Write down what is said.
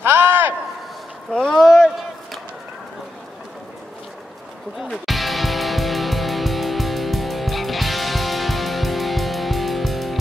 타임! 타임!